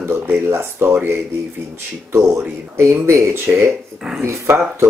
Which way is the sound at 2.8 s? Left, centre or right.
Right.